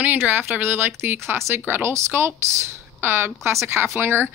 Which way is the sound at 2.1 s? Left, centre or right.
Right.